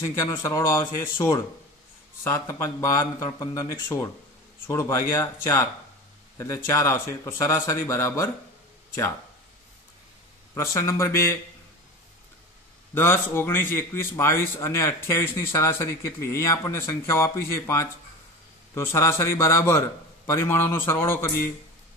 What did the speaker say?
સંખ્યાનો સરવાળો આવશે 16. 7 5 12 ને 3 15 ને 1 16. 16 ભાગ્યા 4 એટલે 4 આવશે. તો સરાસરી બરાબર 4. પ્રશ્ન નંબર 2, 10, 19, 21, 22 અને 28ની સરાસરી કેટલી? અહીંયા આપણને સંખ્યાઓ આપી છે 5. તો સરાસરી બરાબર પરિમાણોનો સરવાળો કરીએ.